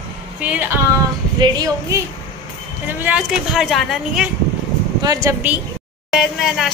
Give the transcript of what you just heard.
फिर रेडी होंगी। मैंने मुझे आज कहीं बाहर जाना नहीं है, पर जब भी मैं।